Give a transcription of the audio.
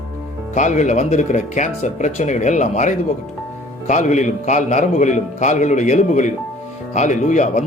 கால்களில் வந்திருக்கிற கேன்சர் பிரச்சனைகள் எல்லாம் மறைந்து போகட்டும். கால்களிலும் கால் நரம்புகளிலும் கால்களுடைய எலும்புகளிலும் ஹல்லேலூயா.